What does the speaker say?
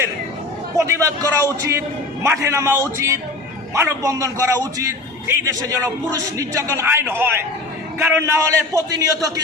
প্রতিবাদ করা উচিত, মাঠে নামা উচিত, মানববন্ধন করা উচিত। এই দেশে যেন পুরুষ নির্যাতন আইন হয়, কারণ না হলে প্রতিনিয়ত।